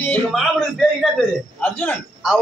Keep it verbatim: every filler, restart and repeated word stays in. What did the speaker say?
எங்க மாமனுக்கு பேரு என்ன பேரு? அர்ஜுனன்.